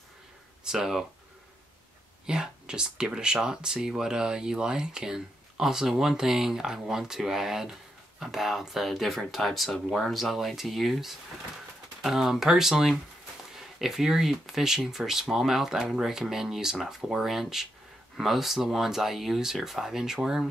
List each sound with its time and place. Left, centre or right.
0.7 s speech: centre
2.2 s speech: centre